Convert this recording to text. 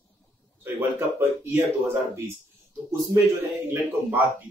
Sorry, world cup year 2020, तो उसमें जो है इंग्लैंड को मात दी।